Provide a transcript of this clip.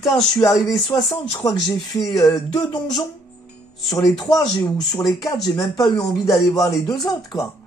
Putain, je suis arrivé 60, je crois que j'ai fait deux donjons. Sur les trois, ou sur les quatre, j'ai même pas eu envie d'aller voir les deux autres, quoi.